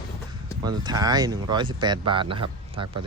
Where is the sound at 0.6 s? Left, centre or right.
Centre.